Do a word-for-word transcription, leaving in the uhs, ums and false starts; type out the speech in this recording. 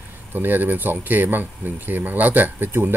ตรงนี้อาจจะเป็น สองเค มั่ง หนึ่งเค มั่งแล้วแต่ไปจูนได้